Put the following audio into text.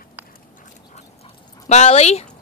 Molly?